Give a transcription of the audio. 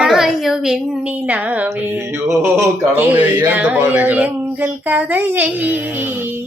ஐயோ வெண்ணிலாவே. ஐயோ கடவுளே, ஏன் இந்த பாடுகளை? எங்கள் கதையை.